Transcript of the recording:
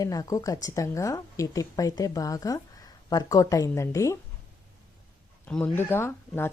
నాకు ఖచ్చితంగా ఈ టిప్ అయితే బాగా వర్కౌట్ అయిందండి. ముందుగా నా